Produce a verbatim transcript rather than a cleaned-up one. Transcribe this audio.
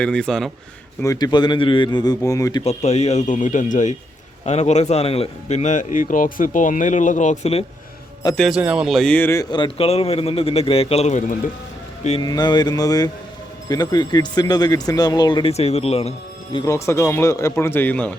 ഈ സാധനം നൂറ്റി പതിനഞ്ച് രൂപയായിരുന്നു, ഇത് ഇപ്പോൾ നൂറ്റി പത്തായി, അത് തൊണ്ണൂറ്റഞ്ചായി. അങ്ങനെ കുറേ സാധനങ്ങൾ. പിന്നെ ഈ ക്രോക്സ് ഇപ്പോൾ വന്നതിലുള്ള ക്രോക്സിൽ അത്യാവശ്യം ഞാൻ പറഞ്ഞില്ല, ഈ ഒരു റെഡ് കളറും വരുന്നുണ്ട്, ഇതിന്റെ ഗ്രേ കളറും വരുന്നുണ്ട്. പിന്നെ വരുന്നത് പിന്നെ കിഡ്സിന്റെ, അത് കിഡ്സിന്റെ നമ്മൾ ഓൾറെഡി ചെയ്തിട്ടുള്ളതാണ്. ഈ ക്രോക്സൊക്കെ നമ്മൾ എപ്പോഴും ചെയ്യുന്നതാണ്.